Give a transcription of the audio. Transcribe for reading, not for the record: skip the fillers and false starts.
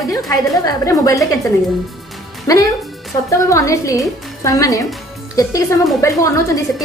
ଦିଅ, ଖାଇଦେଲେ, ତାପରେ ମୋବାଇଲରେ କେଞ୍ଚା ନେଇଯାଉଛନ୍ତି। ମାନେ ସତ କହିବ, ଅନେଷ୍ଟଲି ସ୍ୱାମୀମାନେ ଯେତିକି ସମୟ ମୋବାଇଲକୁ ଅନଉଛନ୍ତି, ସେତିକି।